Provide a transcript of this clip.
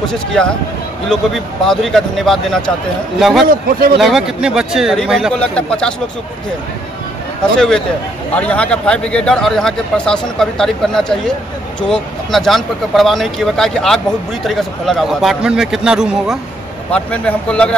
कोशिश किया है। इन लोगों को भी बहादुरी का धन्यवाद देना चाहते हैं। लगभग कितने बच्चे? करीब हमको लगता है 50 लोग से ऊपर थे, फंसे हुए थे। और यहाँ का फायर ब्रिगेडर और यहाँ के प्रशासन का भी तारीफ करना चाहिए, जो अपना जान पर परवाह नहीं किए हुए, कि आग बहुत बुरी तरीके से लगा हुआ। अपार्टमेंट में कितना रूम होगा? अपार्टमेंट में हमको लग रहा।